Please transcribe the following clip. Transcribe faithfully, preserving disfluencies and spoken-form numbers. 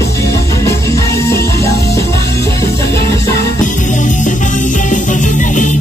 爱情有时往前走天下。